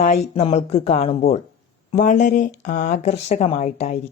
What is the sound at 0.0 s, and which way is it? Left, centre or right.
Speech, left.